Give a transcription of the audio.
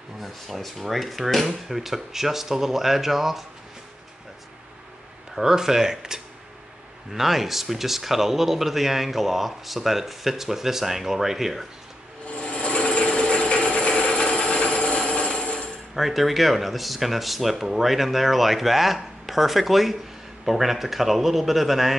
We're going to slice right through. So we took just a little edge off. That's perfect. Nice. We just cut a little bit of the angle off so that it fits with this angle right here. All right, there we go. Now this is going to slip right in there like that perfectly, but we're going to have to cut a little bit of an